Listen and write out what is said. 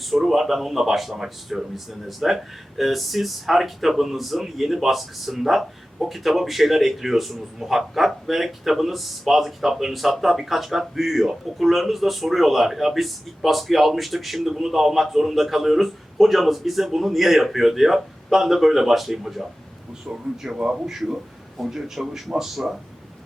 Soru var. Ben onunla başlamak istiyorum izninizle. Siz her kitabınızın yeni baskısında o kitaba bir şeyler ekliyorsunuz muhakkak ve kitabınız, bazı kitaplarınız hatta birkaç kat büyüyor. Okurlarımız da soruyorlar, ya biz ilk baskıyı almıştık, şimdi bunu da almak zorunda kalıyoruz. Hocamız bize bunu niye yapıyor diyor. Ben de böyle başlayayım hocam. Bu sorunun cevabı şu: hoca çalışmazsa